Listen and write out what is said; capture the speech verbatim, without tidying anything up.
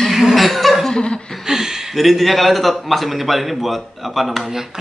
Jadi intinya kalian tetap masih menyimpan ini buat apa namanya?